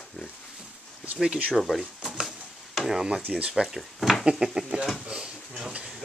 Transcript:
Yeah. Just making sure, buddy. You know, I'm not the inspector. Yeah, you know.